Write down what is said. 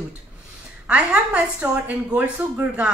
I have my store in Gold Souk, Gurgaon.